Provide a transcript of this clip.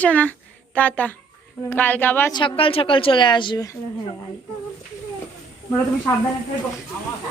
না, টাটা। কালকে আবার সকাল সকাল চলে আসবে। বলো তুমি সাবধানে থেকো।